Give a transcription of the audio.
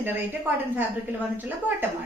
Rate cotton ഫാബ്രിക്കിൽ വന്നിട്ടുള്ള ബോട്ടമാണ്.